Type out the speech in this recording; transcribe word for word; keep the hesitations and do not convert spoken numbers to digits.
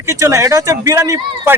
কিছু না, এটা হচ্ছে বিরিয়ানি।